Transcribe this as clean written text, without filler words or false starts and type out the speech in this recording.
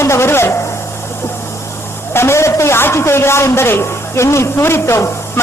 ஒருவர் தமிழகத்தை ஆட்சி செய்கிறார் என்பதை எண்ணி பூரித்தோம்.